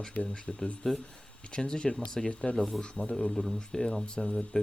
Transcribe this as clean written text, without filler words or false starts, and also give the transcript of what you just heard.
Baş vermişdi, düzdür. İkinci Kir Massagetlərlə vuruşmada öldürülmüşdü. Eramısın və.